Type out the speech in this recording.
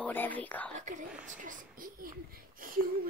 Whatever you call it. Look at it, it's just eating human.